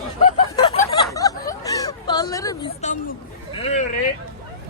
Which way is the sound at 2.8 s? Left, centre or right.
Left.